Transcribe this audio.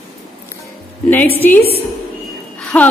Next is H.